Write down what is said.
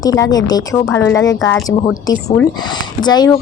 লাগে, দেখেও ভালো লাগে, গাছ ভর্তি ফুল। যাই হোক।